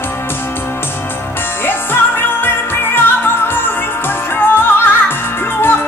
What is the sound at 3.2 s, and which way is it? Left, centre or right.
Music, left.